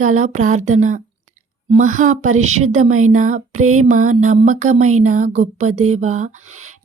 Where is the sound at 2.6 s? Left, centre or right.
Right.